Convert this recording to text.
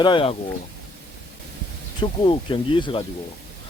하고 축구 경기 있어가지고.